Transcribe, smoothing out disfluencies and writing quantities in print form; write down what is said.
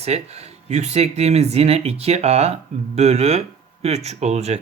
Yüksekliğimiz yine 2A bölü 3 olacak.